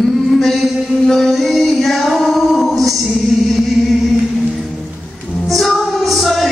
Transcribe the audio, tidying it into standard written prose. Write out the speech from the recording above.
命裏有時終須。